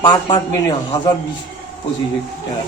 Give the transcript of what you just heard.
Part part mene 1020-25 taka.